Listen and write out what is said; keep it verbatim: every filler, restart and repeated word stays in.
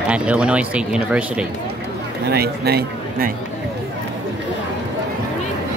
At Illinois State University. Này, này, này.